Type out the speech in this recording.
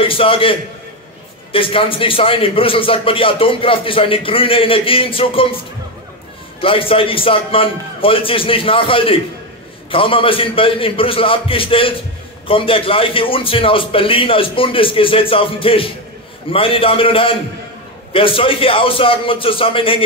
Ich sage, das kann es nicht sein. In Brüssel sagt man, die Atomkraft ist eine grüne Energie in Zukunft. Gleichzeitig sagt man, Holz ist nicht nachhaltig. Kaum haben wir es in Brüssel abgestellt, kommt der gleiche Unsinn aus Berlin als Bundesgesetz auf den Tisch. Und meine Damen und Herren, wer solche Aussagen und Zusammenhänge